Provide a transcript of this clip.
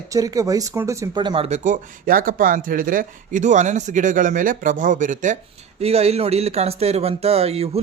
ಎಚ್ಚರಿಕೆ ವಹಿಸಿಕೊಂಡು ಸಿಂಪಡಣೆ ಮಾಡಬೇಕು. ಯಾಕಪ್ಪ ಅಂತ ಹೇಳಿದರೆ ಇದು ಅನಾನಸ್ ಗಿಡಗಳ ಮೇಲೆ ಪ್ರಭಾವ ಬೀರುತ್ತೆ. ಈಗ ಇಲ್ಲಿ ನೋಡಿ, ಇಲ್ಲಿ ಕಾಣಿಸ್ತಾ ಇರುವಂಥ ಈ ಹುಲ್ಲು.